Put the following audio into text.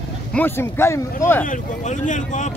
Moshi mkali oya. Walikuwa.